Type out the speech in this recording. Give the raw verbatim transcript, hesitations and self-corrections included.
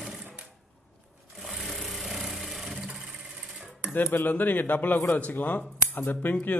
இதே பெல் வந்து நீங்கள் டபுளாக கூட வச்சுக்கலாம். அந்த பிங்க்கு.